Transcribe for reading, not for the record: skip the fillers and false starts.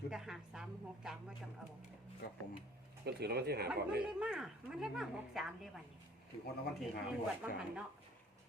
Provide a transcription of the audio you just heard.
จะหา3 63ว่าจังเอา ครับผม มันถือรางวัลที่หา มัน ก่อนเลย มันเลยมา63เด้บัดนี้ ถือคนรางวัลที่หา ที่งวดมาหันเนาะ